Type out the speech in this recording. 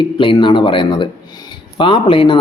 Plain എന്നാണ് പറയുന്നത്. അപ്പോൾ ആ പ്ലെയിനെ.